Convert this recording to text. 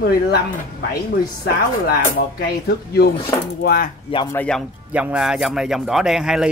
75 76 là một cây thước vuông xuyên qua, dòng là dòng này dòng đỏ đen 2 ly.